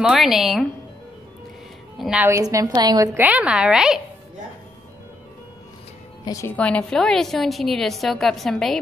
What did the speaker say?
Morning. And now he's been playing with Grandma, right? Yeah. And she's going to Florida soon. She needed to soak up some baby.